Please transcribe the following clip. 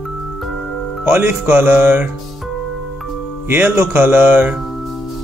olive color, yellow color.